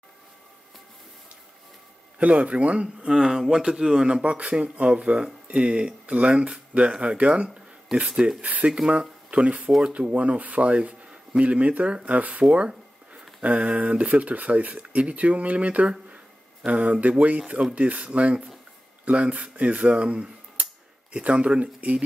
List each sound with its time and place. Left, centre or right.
2.1 s speech: right
3.1 s speech: centre
4.2 s speech: right
7.4 s speech: centre
8.4 s speech: right
12.4 s a sound: right
13.4 s speech: right
20.6 s a sound: right
21.1 s speech: right